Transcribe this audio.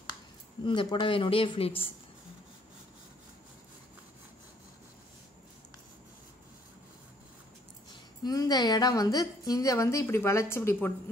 இந்த புடவையினுடைய ஃப்ளீட்ஸ். இந்த இடம் வந்து இதை வந்து இப்படி வளைச்சி இப்படி போட்டு.